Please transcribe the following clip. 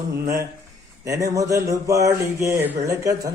ಮುನ್ನ ನೆನೆ ಮೊದಲು ಬಾಳಿಗೆ ಬೆಳಕ.